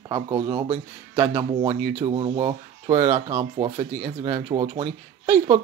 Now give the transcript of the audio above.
Pop Culture Opening, the number one YouTuber in the world, Twitter.com 450, Instagram 1220, Facebook.